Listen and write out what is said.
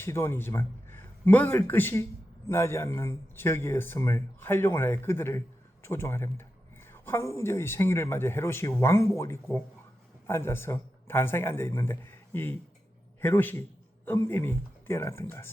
시돈이지만 먹을 것이 나지 않는 지역이었음을 활용을 하여 그들을 조종하렵니다. 황제의 생일을 맞아 헤롯이 왕복을 입고 앉아서 단상에 앉아 있는데 이 헤롯이 언변이 뛰어났던 것 같습니다.